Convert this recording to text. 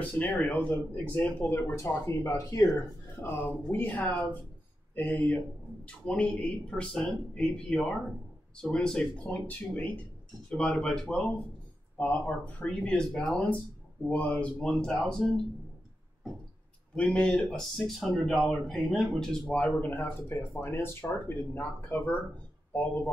Scenario, the example that we're talking about here, we have a 28% APR. So we're going to say 0.28 divided by 12. Our previous balance was 1,000. We made a $600 payment, which is why we're going to have to pay a finance charge. We did not cover all of